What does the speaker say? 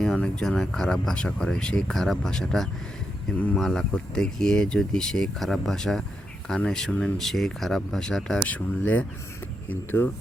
অনেকজনে খারাপ ভাষা করে। সেই খারাপ ভাষাটা মালা করতে গিয়ে যদি সেই খারাপ ভাষা কানে শুনেন, সেই খারাপ ভাষাটা শুনলে কিন্তু।